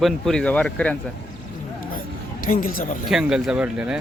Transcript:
बनपुरीचा वारकऱ्यांचा. ठेंगलचा भरला. ठेंगलचा भरलेला आहे.